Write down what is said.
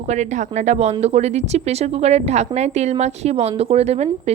কুকারের ঢাকনাটা বন্ধ করে দিচ্ছি। প্রেশার কুকারের ঢাকনায় তেল মাখিয়ে বন্ধ করে দেবেন।